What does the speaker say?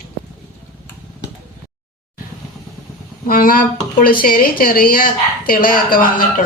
മാങ്ങാ പുളിശ്ശേരി ചെറിയ തിളയൊക്കെ വന്നിട്ടുണ്ട്.